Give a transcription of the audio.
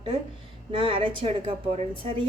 நான் அரைச்சி எடுக்க போகிறேன். சரி.